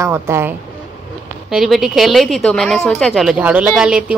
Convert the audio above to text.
होता है। मेरी बेटी खेल रही थी तो मैंने सोचा चलो झाड़ू लगा लेती हूँ।